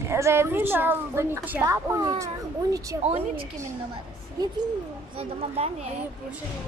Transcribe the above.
Rezil olduk. 13 yap, 13, 13 yap. 13 kimin numarası? Ne bilmiyorum. O zaman ben niye? Hayır, boşuna.